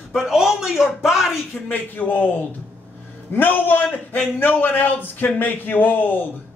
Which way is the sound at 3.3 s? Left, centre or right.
Left.